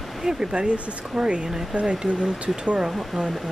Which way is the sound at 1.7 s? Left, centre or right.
Right.